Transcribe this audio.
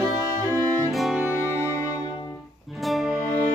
(no speech)